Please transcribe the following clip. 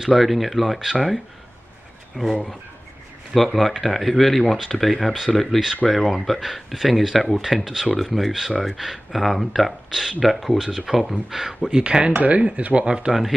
Loading it like so, or like that. It really wants to be absolutely square on, but the thing is that will tend to sort of move, so that causes a problem. What you can do is what I've done here.